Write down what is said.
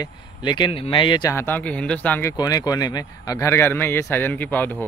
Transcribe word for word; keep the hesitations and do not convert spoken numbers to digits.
लेकिन मैं ये चाहता हूँ कि हिंदुस्तान के कोने कोने में और घर घर में ये सहजन की पौध हो।